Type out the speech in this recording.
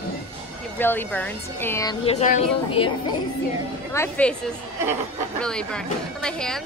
It really burns. And here's our little view. My face is really burnt. And my hands.